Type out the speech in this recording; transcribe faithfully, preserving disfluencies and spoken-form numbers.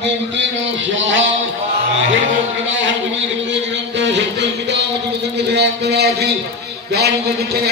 স্বাহা।